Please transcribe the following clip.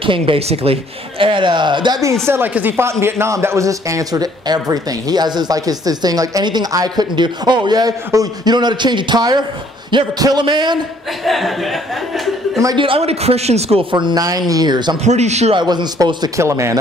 King, basically. And that being said, like, because he fought in Vietnam, that was his answer to everything. He has his, like, his thing, like, anything I couldn't do. Oh, yeah? Oh, you don't know how to change a tire? You ever kill a man? I'm like, dude, I went to Christian school for 9 years. I'm pretty sure I wasn't supposed to kill a man.